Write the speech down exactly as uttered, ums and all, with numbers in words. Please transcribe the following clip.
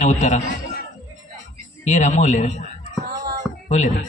ಉತ್ತರ. ಏರ್ ಅಮ್ಮ ಒಲ್ಲೇರು ಒಲ್ಲೇರು.